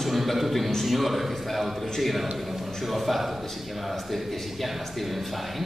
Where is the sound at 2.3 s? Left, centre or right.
Centre.